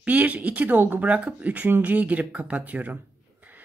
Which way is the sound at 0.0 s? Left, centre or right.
Right.